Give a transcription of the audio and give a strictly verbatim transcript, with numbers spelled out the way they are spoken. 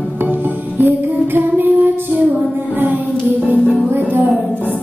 You can call me what you wanna, I ain't giving you a dollar.